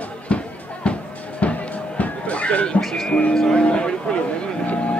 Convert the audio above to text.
Gating system on it or something. Really brilliant, isn't it?